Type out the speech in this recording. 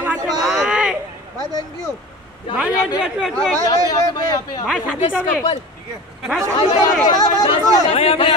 भाई thank you. भाई wait wait wait wait. भाई शादी कब है? भाई शादी कब है?